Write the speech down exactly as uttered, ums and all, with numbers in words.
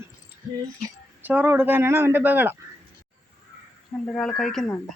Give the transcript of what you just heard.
ചോറ് കൊടുക്കാനാണ് അവന്റെ ബഹളം. ഒരാൾ കഴിക്കുന്നുണ്ട്.